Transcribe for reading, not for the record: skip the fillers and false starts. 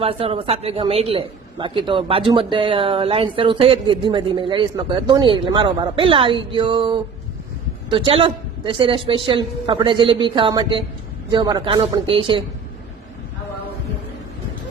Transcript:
સવારમાં 7 વાગ્યામાં એટલે બાકી તો બાજુમાં જ લાઈન શરૂ થઈ જ ગઈ ધીમે ધીમે. લેડીઝમાં કોઈ હતું નહીં એટલે મારો વારો પહેલા આવી ગયો. તો ચાલો, દશેરા સ્પેશિયલ ફાફડા જલેબી ખાવા માટે. જો મારો કાનો પણ કહે છે.